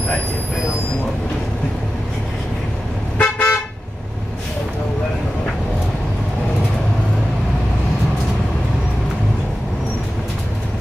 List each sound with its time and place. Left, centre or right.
3.2 s toot: left